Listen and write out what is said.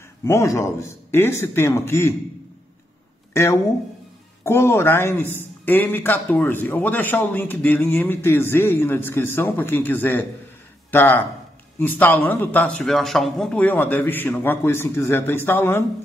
Bom, jovens, esse tema aqui é o Colorines M14. Eu vou deixar o link dele em MTZ aí na descrição para quem quiser tá instalando, tá? Se tiver achar um ponto E, uma Dev China, alguma coisa assim, quiser tá instalando.